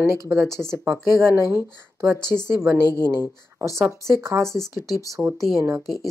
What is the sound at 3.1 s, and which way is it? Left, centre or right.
Speech, right.